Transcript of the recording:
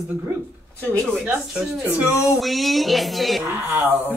The group? 2 weeks. 2 weeks. Just 2 weeks. 2 weeks? Yeah. Wow.